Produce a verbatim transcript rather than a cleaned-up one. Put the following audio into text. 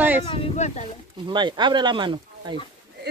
Es. Vaya, abre la mano. Ahí.